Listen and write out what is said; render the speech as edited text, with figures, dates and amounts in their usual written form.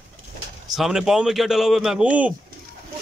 सामने पाँव में क्या डला हुआ है महबूब?